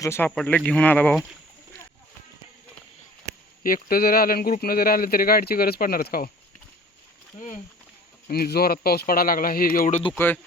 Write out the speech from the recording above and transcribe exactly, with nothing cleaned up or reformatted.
सापडलं, घेऊन आला भाऊ. एकटं जरी आलं आणि ग्रुपनं जरी आलं तरी गाडीची गरज पडणारच का हो? आणि जोरात पाऊस पडायला लागला, हे एवढं धुकं आहे.